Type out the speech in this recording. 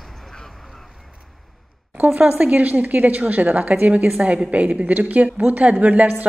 Konfransda giriş nitqi ilə çıxış edən akademik İsa Həbibbəyli bildirib ki, bu tədbirlər